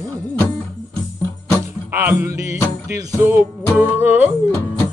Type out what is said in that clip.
I leave this old world.